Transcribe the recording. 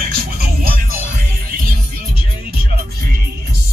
With the one and only DJ Chuck.